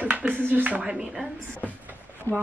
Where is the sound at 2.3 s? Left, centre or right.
Left.